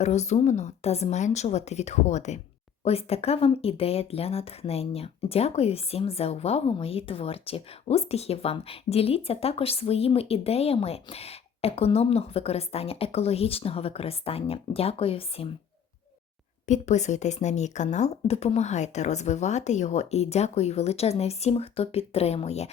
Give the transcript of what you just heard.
розумно та зменшувати відходи. Ось така вам ідея для натхнення. Дякую всім за увагу, мої творчі. Успіхів вам! Діліться також своїми ідеями економного використання, екологічного використання. Дякую всім! Підписуйтесь на мій канал, допомагайте розвивати його і дякую величезне всім, хто підтримує.